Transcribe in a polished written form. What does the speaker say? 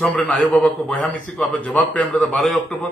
ᱨᱮᱱ ᱟᱭᱳ ᱵᱟᱵᱟ ᱠᱚ, ᱵᱚᱭᱦᱟ ᱢᱤᱥᱤ ᱠᱚ, ᱟᱯᱮ ᱡᱚᱵᱟᱵ ᱯᱮ ᱮᱢ ᱞᱮᱫᱟ 12 ᱚᱠᱴᱳᱵᱚᱨ᱾